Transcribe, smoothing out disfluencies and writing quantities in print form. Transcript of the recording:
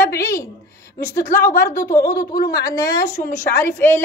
متابعين، مش تطلعوا برضو تقعدوا تقولوا معناش ومش عارف إيه.